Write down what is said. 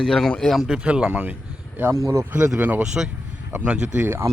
যেরকম এই আমটি ফেললাম আমি, এই আমগুলো ফেলে দেবেন অবশ্যই। আপনার যদি আম।